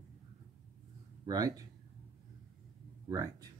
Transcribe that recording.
Right? Right.